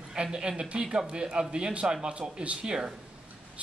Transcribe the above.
And the peak of the inside muscle is here.